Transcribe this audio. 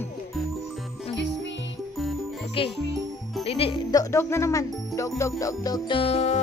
Excuse me. Okay. Lady, dog na naman. Dog, dog, dog, dog, dog.